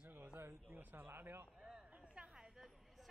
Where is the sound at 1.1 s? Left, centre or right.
Right.